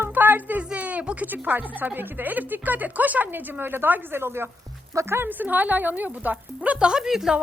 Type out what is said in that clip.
Partisi. Bu küçük parti tabii ki de. Elif dikkat et. Koş anneciğim, öyle daha güzel oluyor. Bakar mısın, hala yanıyor bu da. Murat, daha büyük lava.